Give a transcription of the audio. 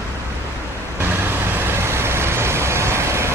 (no speech)